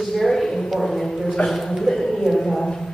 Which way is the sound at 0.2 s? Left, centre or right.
Centre.